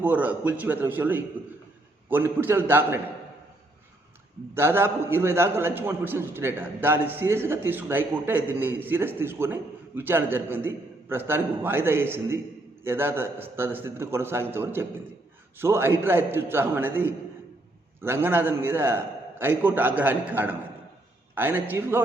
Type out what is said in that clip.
కూల్చివేతల విషయంలో కొన్ని పిటిషన్లు దాఖలైనాయి. దాదాపు 20 దాకా lunch mount petitions వచ్చినాయట. దాన్ని సీరియస్గా తీసుకున్న హైకోర్టే దీన్ని సీరియస్ తీసుకొని విచారణ జరిపింది. ప్రస్తుతానికి వాయిదా వేసింది, యథాత స్థితిని కొనసాగించమని చెప్పింది. సో హైడ్రా అత్యుత్సాహం అనేది రంగనాథన్ మీద హైకోర్టు ఆగ్రహానికి కారణమైంది. ఆయన చీఫ్గా.